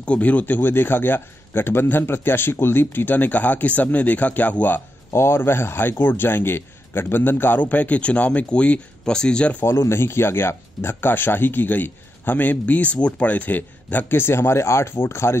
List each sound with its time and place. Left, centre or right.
0.0 s speech: centre
5.1 s speech: left; by 9.6 s centre
9.7 s speech: left